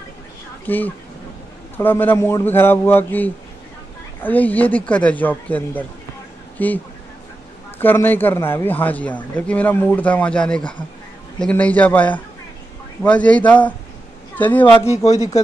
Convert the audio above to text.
कि थोड़ा मेरा मूड भी ख़राब हुआ कि अरे ये दिक्कत है जॉब के अंदर कि करना ही करना है अभी, हाँ जी हाँ, जबकि मेरा मूड था वहाँ जाने का लेकिन नहीं जा पाया। बस यही था। चलिए बाकी कोई दिक्कत।